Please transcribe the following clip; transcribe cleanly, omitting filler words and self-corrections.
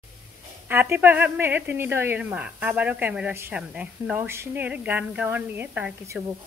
আতিফ আহমেদ নিলয়ের মা আবারও ক্যামেরার সামনে। নওশীনের গান গাওয়া নিয়ে তার কিছু।